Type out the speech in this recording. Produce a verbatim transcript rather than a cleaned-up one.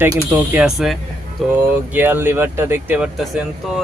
কিন্তু ওকে আছে। তো গিয়ার লিভারটা দেখতে পারতেছেন। তো।